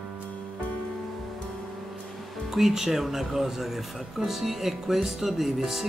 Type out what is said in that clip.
Qui c'è una cosa che fa così e questo deve